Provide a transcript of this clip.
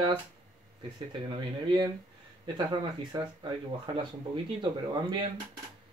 Que es este que no viene bien. Estas ramas quizás hay que bajarlas un poquitito, pero van bien.